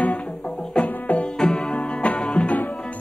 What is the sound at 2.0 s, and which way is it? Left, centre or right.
Music, left.